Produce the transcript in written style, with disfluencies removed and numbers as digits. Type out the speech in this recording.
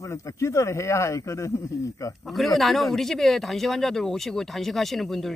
또 기도를 해야 할 그런이니까. 그리고 나는 우리 집에 단식 환자들 오시고 단식하시는 분들.